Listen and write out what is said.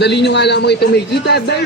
Dali nyo nga lamang ito makikita dahil